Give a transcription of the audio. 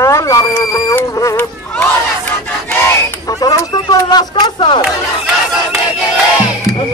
La BBV. ¡Hola, Santander! ¿Se quedó usted con las casas? ¡Con las casas me quedé!